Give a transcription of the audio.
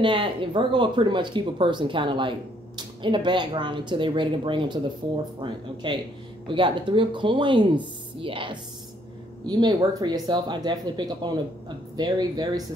That Virgo will pretty much keep a person kind of like in the background until they're ready to bring them to the forefront, okay? We got the Three of Coins. Yes. You may work for yourself. I definitely pick up on a very, very